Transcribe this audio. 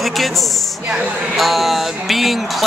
Tickets being